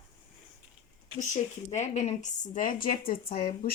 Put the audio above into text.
Bu şekilde benimkisi de cep detayı bu.